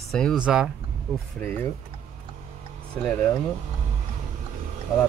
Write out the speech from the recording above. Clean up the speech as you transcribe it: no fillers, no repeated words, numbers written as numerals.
Sem usar o freio. Acelerando. Olha lá,